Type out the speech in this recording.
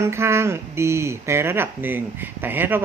อนข้างดีในระดับหนึ่ง แต่ให้ระวัง